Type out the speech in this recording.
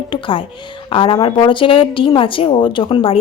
একটু খায়। আর আমার বড় ছেলের ডিম আছে, ও যখন বাড়ি